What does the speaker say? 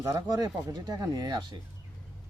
যারা করে পকেটে টাকা নিয়ে আসে।